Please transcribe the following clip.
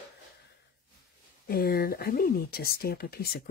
And I may need to stamp a piece of